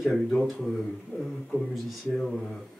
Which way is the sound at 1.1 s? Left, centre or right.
Left.